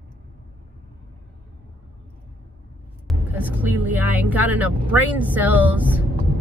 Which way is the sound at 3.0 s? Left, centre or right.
Centre.